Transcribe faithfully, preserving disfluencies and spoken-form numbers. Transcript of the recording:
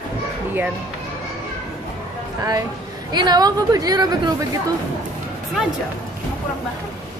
Dian. Hai. Ini Nawang kok bajunya robek-robek gitu? Sengaja, mau kurang bahan.